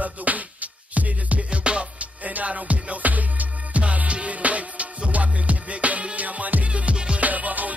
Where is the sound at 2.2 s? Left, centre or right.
Right.